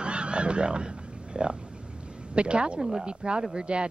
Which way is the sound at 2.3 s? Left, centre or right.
Right.